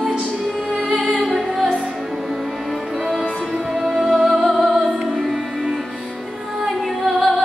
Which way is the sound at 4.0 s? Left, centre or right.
Centre.